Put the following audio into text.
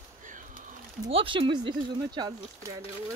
В общем, мы здесь уже на час застряли.